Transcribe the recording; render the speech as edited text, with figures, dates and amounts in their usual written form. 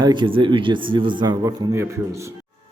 Herkese ücretsiz yıldızname bakımını yapıyoruz.